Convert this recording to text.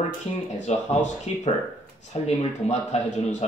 Working as a housekeeper, 살림을 도맡아 해주는.